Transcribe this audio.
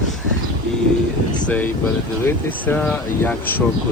І це і передивитися, як що.